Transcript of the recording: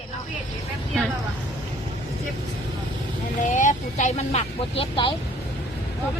นั่นแหละ ผู้ใจมันมักบ่เจ็บใจ